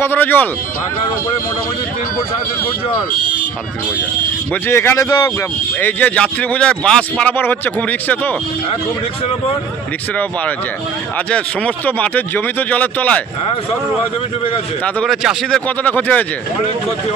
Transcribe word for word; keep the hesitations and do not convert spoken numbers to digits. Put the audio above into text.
কতটা জল? পাকার ওপরে মোটামুটি তিন ফুট সাড়ে তিন ফুট জল। সাড়ে তিন ফুট জল। বলছি এখানে তো এই যে যাত্রী বোঝায় বাস পারাপার হচ্ছে খুব রিক্সে তো? হ্যাঁ, খুব রিক্সের ওপর। রিক্সের ওপর পার হচ্ছে। আচ্ছা, সমস্ত মাঠের জমি তো জলের তলায়। হ্যাঁ, সব রোয়া জমি ডুবে গেছে। তাতে করে চাষিদের কতটা ক্ষতি হয়েছে? অনেক ক্ষতি।